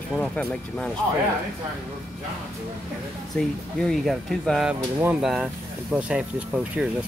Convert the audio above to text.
One off that makes it -4. See, here you got a 2 by with a 1 by, and plus half this post here. That's